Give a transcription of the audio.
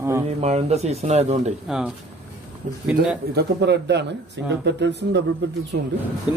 ഈ മഴന്റെ സീസൺ ആയതുകൊണ്ടേ. പിന്നെ ഇതൊക്കെ ഇപ്പൊ റെഡാണ്, സിംഗിൾ പെറ്റൽസും ഡബിൾ പെറ്റൽസും ഉണ്ട്.